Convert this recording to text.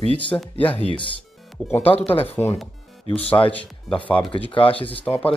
Pizza e a Riz. O contato telefônico e o site da fábrica de caixas estão aparecendo.